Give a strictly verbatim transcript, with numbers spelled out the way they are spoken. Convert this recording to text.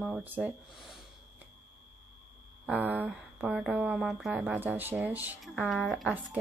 উঠছে। পরোটাও আমার প্রায় ভাজা শেষ। আর আজকে।